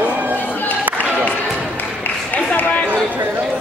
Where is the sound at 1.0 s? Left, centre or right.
Left.